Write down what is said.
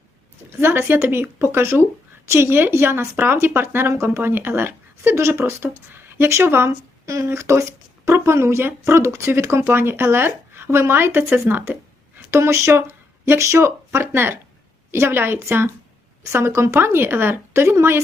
Зараз я тобі покажу, чи є я насправді партнером компанії LR. Все дуже просто. Якщо вам хтось пропонує продукцію від компанії LR, ви маєте це знати. Тому що якщо партнер являється саме компанії LR, то він має